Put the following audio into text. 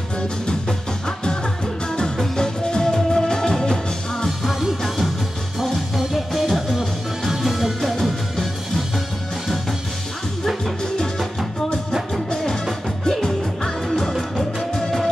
아리랑 아리랑 고개로 장군님이 오셨는데 기다리고.